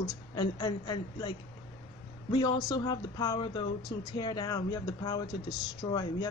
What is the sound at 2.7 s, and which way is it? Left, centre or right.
Speech, centre.